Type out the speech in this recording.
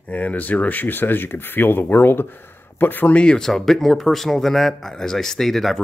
And as XeroShoe says, you can feel the world. But for me, it's a bit more personal than that. As I stated, I've